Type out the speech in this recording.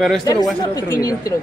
Pero esto lo voy a hacer otro video.